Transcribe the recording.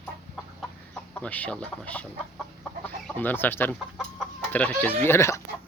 Maşallah maşallah. Bunların saçlarını tıraş edeceğiz bir ara.